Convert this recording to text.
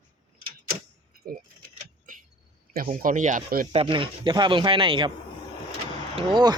เดี๋ยวผมขออนุญาตเปิดแป๊บหนึ่งเดี๋ยวพาเบิ่งภายในครับ โอ้